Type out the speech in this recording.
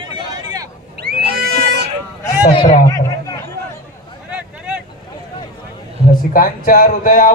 17-11. रसिकांच्या हृदया.